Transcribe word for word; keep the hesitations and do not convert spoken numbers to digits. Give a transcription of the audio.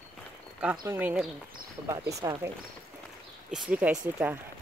Kahapon may nagbabati sa akin. Islika, islika.